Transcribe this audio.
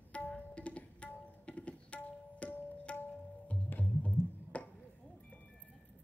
(no speech)